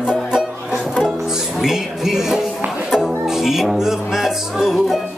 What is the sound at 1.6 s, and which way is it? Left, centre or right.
Music, centre.